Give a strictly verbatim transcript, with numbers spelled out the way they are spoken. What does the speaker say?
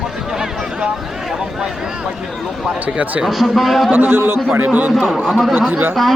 ঠিক আছে, কতজন লোক পারে বলুন তো? কত প্রতিভা।